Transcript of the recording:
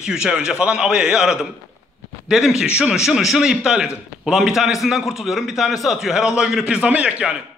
2-3 ay önce falan Aveya'yı aradım. Dedim ki şunu şunu şunu iptal edin. Ulan bir tanesinden kurtuluyorum, bir tanesi atıyor. Her Allah'ın günü pizza mı yek yani?